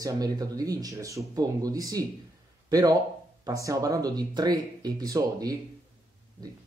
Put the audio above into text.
Se ha meritato di vincere, suppongo di sì, però stiamo parlando di tre episodi.